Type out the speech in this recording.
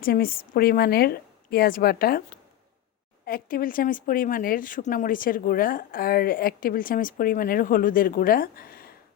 চামচ পরিমাণের পেঁয়াজ বাটা, 1 টেবিল চামচ পরিমাণের শুকনো মরিচের গুঁড়া আর 1 টেবিল চামচ পরিমাণের হলুদের গুঁড়া।